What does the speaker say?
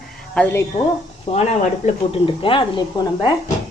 அதில் இப்போது வானா அடுப்பில் போட்டுருக்கேன். அதில் இப்போது நம்ம